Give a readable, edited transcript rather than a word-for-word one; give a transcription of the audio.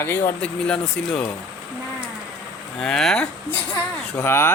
আগেই অর্ধেক মিলানো ছিল। না। হ্যাঁ সোহান।